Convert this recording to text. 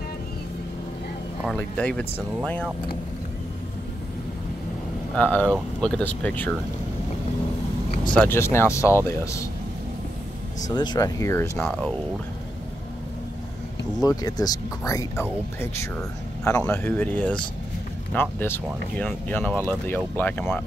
Harley Davidson lamp. Uh-oh, look at this picture. So I just now saw this. So this right here is not old. Look at this great old picture. I don't know who it is. Not this one. You know I love the old black and white.